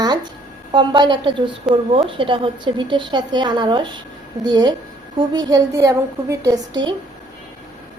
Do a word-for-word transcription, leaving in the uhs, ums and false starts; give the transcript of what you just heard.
আজ কম্বাইন একটা জুস করব, সেটা হচ্ছে বিটের সাথে আনারস দিয়ে। খুবই হেলদি এবং খুবই টেস্টি।